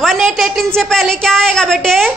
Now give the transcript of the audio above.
1 8 18 से पहले क्या आएगा बेटे?